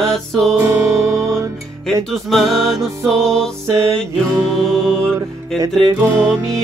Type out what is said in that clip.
Corazón. En tus manos, oh Señor, entrego mi